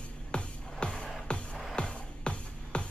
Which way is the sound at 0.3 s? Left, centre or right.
Left.